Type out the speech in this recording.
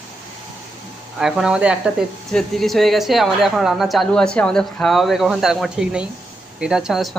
এখন আমাদের 1:30 হয়ে গেছে, আমাদের এখন রান্না চালু আছে, আমাদের খাওয়া হবে কখন তার কোনো ঠিক নেই। এটা হচ্ছে আমাদের।